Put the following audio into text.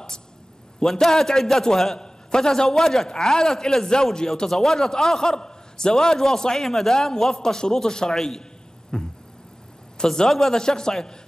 وانتهت عدتها فتزوجت، عادت إلى الزوج أو تزوجت آخر، زواجها صحيح ما دام وفق الشروط الشرعية. فالزواج بهذا الشكل صحيح.